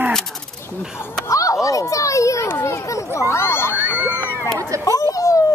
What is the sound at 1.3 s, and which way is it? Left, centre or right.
A child's voice, left.